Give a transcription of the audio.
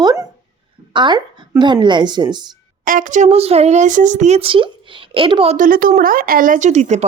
আর vanilla essence. 1 চামচ vanilla essence দিয়েছি, এর বদলে তোমরা এলাচও দিতে পারো।